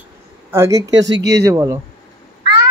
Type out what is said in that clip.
আগে কে শিখিয়েছে বলো?